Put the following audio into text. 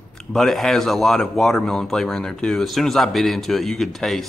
But it has a lot of watermelon flavor in there too. As soon as I bit into it, you could taste.